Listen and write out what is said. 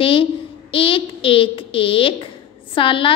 111 साला।